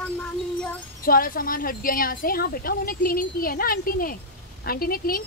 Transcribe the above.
सारा सामान हट गया यहाँ से। हाँ बेटा, उन्होंने क्लीनिंग की है ना, आंटी ने क्लीन।